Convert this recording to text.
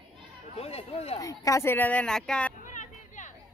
Suya, suya. Casi le den la cara.